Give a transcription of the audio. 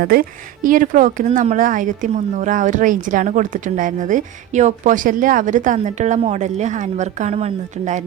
ഈ ഒരു ഫ്രോക്കിന് നമ്മൾ 1300 ആ ഒരു റേഞ്ചിലാണ് കൊടുത്തിട്ടുണ്ടായിരുന്നത്. യോക്ക് പോർഷനിൽ അവർ തന്നിട്ടുള്ള മോഡലിൽ ഹാൻഡ് വർക്കാണ് വന്നിട്ടുണ്ടായിരുന്നത്.